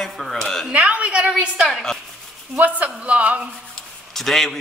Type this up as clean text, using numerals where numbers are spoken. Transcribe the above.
For Now we gotta restart it. What's up, vlog? Today we